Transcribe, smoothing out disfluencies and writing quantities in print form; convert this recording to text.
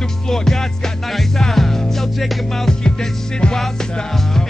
Floor, God's got nice style. Tell Jacob Miles keep that shit wild style.